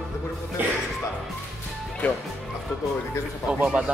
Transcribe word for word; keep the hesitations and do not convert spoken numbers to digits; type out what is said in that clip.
Δεν μπορεί ποτέ να το σωστά. Ποιο; Αυτό το δικές μας απαντήσεις.